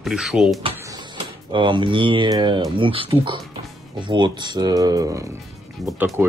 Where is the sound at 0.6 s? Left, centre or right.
Centre.